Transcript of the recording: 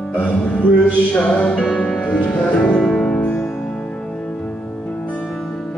I wish I could have.